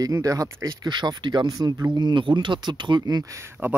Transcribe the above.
Der hat es echt geschafft, die ganzen Blumen runterzudrücken. Aber